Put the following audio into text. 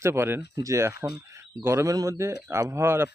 পারেন যে এখন গরমের মধ্যে আবহাওয়ার।